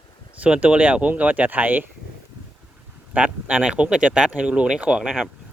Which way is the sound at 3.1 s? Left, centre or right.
Centre.